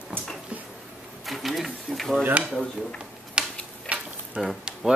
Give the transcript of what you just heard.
If you use the two cards, it tells you. Yeah. What?